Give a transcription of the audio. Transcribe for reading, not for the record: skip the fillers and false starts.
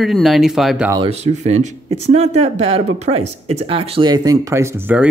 $195 through Finch, it's not that bad of a price. It's actually, I think, priced very